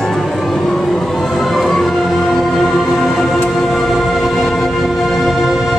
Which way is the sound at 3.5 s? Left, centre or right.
Centre.